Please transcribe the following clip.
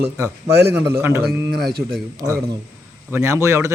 വയലും കണ്ടല്ലോ, അവിടെ ഇങ്ങനെ അഴിച്ചു വിട്ടേക്കും, അവിടെ കിടന്നോളൂ. അപ്പോൾ ഞാൻ പോയി അവിടുത്തെ.